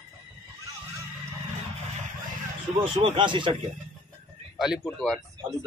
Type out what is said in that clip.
सुबह सुबह कहाँ से स्टार्ट किया? अलीपुरद्वार।